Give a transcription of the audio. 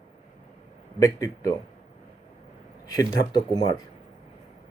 ব্যক্তিত্ব সিদ্ধার্থ কুমার।